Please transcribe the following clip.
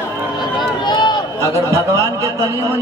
अगर भगवान के तनी।